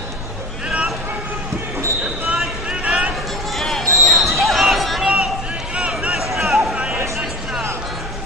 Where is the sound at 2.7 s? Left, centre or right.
Right.